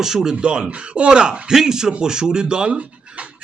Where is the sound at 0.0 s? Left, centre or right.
Centre.